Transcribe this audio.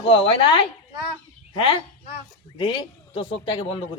হয় নাই? না। হ্যাঁ? না। দি তোর চোখটাকে বন্ধ করি।